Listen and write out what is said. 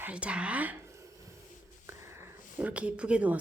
잘 자. 이렇게 이쁘게 누웠어.